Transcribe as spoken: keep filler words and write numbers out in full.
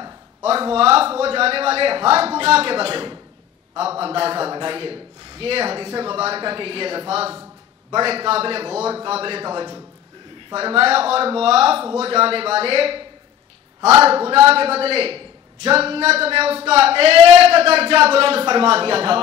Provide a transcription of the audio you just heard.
और मुआफ हो जाने वाले हर गुनाह के बदले, आप अंदाजा लगाइए, ये हदीस मुबारक के ये अल्फाज बड़े काबिल गौर, काबिल तवज्जो। फरमाया और मुआफ हो जाने वाले हर गुनाह के बदले जन्नत में उसका एक दर्जा बुलंद फरमा दिया जाता।